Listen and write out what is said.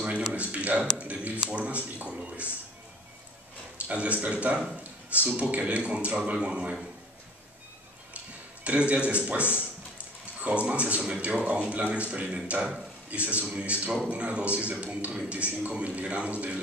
Sueño en espiral de mil formas y colores. Al despertar, supo que había encontrado algo nuevo. 3 días después, Hofmann se sometió a un plan experimental y se suministró una dosis de 0.25 miligramos de